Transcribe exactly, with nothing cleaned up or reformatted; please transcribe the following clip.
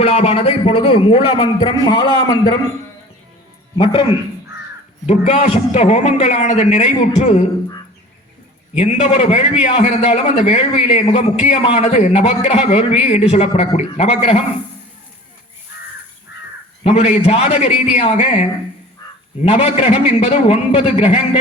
விழாவானது இப்பொழுது மூலமந்திரம், மாலாமந்திரம் மற்றும் துர்கா சுத்த ஹோமங்களானது நிறைவுற்று, எந்த ஒரு வேள்வியாக இருந்தாலும் அந்த வேள்வியிலே மிக முக்கியமானது நவக்கிரக வேள்வி என்று சொல்லப்படக்கூடிய நவக்கிரகம். நம்முடைய ஜாதக ரீதியாக நவக்கிரகம் என்பது ஒன்பது கிரகங்கள்.